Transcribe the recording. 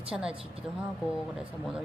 귀찮아지기도 하고 그래서 못.